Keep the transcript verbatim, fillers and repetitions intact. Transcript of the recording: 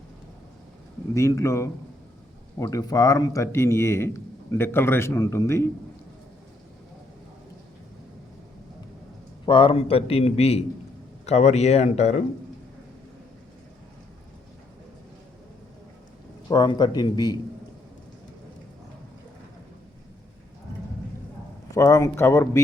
దీంట్లో ఒకటి form thirteen A declaration ఉంటుంది. Form thirteen B cover A అంటారు. Form thirteen B, form cover B.